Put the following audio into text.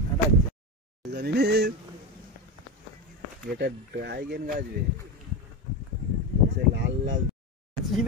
জানি এটা ড্রাগন গাছ বে, সে লাল লাল।